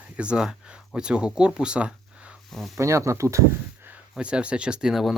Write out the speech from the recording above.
Із-за оцього корпуса. От, понятно, тут оця вся частина, вона.